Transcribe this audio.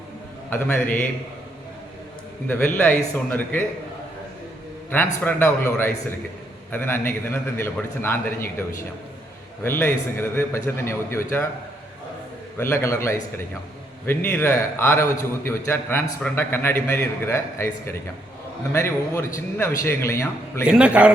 அது மாதிரி இந்த வெள்ளை ஐஸ் ஒன்று இருக்குது, டிரான்ஸ்பரண்ட்டாக உள்ள ஒரு ஐஸ் இருக்குது. அது நான் இன்றைக்கி தினத்தந்தியில் படித்து நான் தெரிஞ்சுக்கிட்ட விஷயம். வெள்ளை ஐஸுங்கிறது பச்சை தண்ணியை ஊற்றி வச்சா வெள்ளை கலரில் ஐஸ் கிடைக்கும். வெந்நீரை ஆற வச்சு ஊற்றி வச்சா டிரான்ஸ்பரண்ட்டாக கண்ணாடி மாதிரி இருக்கிற ஐஸ் கிடைக்கும். இந்த மாதிரி ஒவ்வொரு சின்ன விஷயங்களையும் பிள்ளைங்க என்ன காரணம்?